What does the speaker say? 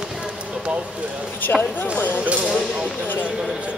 Top out diyor ya. İçeride ama ya. Kör olan alttan içeride.